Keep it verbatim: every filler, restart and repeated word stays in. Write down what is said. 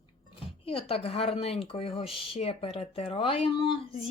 І отак гарненько його ще перетираємо.